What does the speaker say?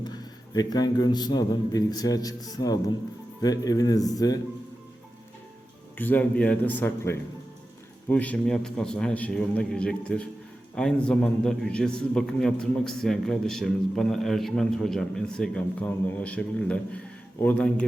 Ekran görüntüsünü alın, bilgisayar çıktısını alın ve evinizde güzel bir yerde saklayın. Bu işlemi yaptıktan sonra her şey yoluna girecektir. Aynı zamanda ücretsiz bakım yaptırmak isteyen kardeşlerimiz bana Ercüment Hocam Instagram kanalına ulaşabilirler. Oradan